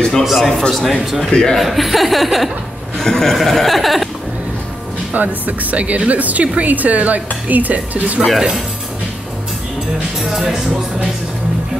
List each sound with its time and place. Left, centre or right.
0.2 s speech: centre
1.3 s a man's voice: centre
1.6 s a man's voice: centre
5.1 s speech: right
10.3 s speech: centre